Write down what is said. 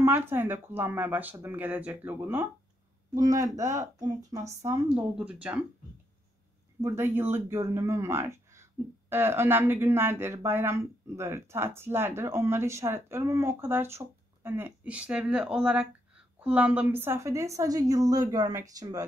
Mart ayında kullanmaya başladım gelecek logunu. Bunları da unutmazsam dolduracağım. Burada yıllık görünümüm var. Önemli günlerdir, bayramdır, tatillerdir. Onları işaretliyorum ama o kadar çok hani işlevli olarak kullandığım bir sayfa değil. Sadece yıllığı görmek için böyle.